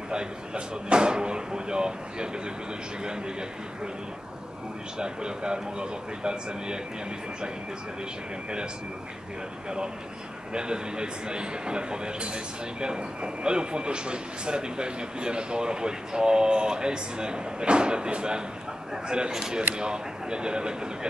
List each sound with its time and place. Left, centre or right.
0.1 s speech: right
4.9 s speech: right
10.5 s speech: right